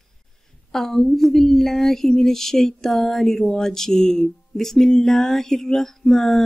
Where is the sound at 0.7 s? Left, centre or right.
Centre.